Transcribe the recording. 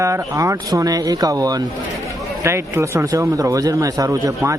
851. Tight લસણ છે હો મિત્રો, વજનમાં સારું છે. 5.